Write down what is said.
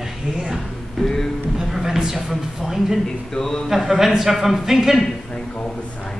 Here. You do. That prevents you from finding. It does. That prevents you from thinking. You think all the same.